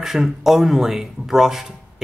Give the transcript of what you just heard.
Only brushed.